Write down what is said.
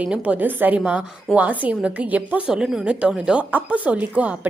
போது சரிம்மா, உன் ஆசையை உனக்கு எப்போ சொல்லணும்னு தோணுதோ அப்போ சொல்லிக்கோ.